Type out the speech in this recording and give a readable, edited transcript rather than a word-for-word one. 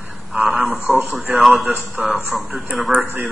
I'm a coastal geologist from Duke University.